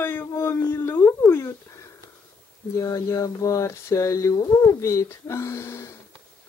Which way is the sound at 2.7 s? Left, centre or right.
Left.